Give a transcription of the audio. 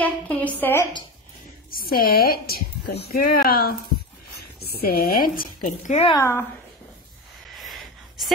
Can you sit? Sit. Good girl. Sit. Good girl.